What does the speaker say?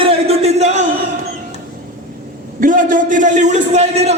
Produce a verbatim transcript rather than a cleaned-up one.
ಈ ದುಡ್ಡಿಂದ? ಗೃಹ ಜ್ಯೋತಿನಲ್ಲಿ ಉಳಿಸ್ತಾ ಇದ್ದೀರಾ?